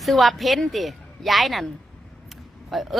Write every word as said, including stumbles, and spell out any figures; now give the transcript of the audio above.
ชื่อว่าเพ้นติยายนั่น ข่อยเ